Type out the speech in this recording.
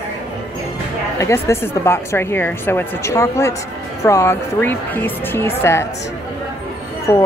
I guess this is the box right here. So it's a chocolate frog 3-piece tea set for